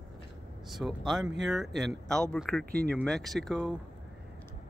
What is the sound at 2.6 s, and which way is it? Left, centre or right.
Speech, right.